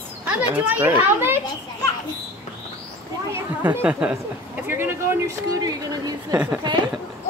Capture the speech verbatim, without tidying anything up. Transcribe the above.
Anna, do you want your helmet? If you're gonna go on your scooter, you're gonna use this, okay?